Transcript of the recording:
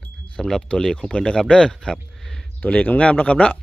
สำหรับตัวเลขของเพิ่นนะครับเด้อครับ ตัวเลขงามๆเนาะครับเนาะ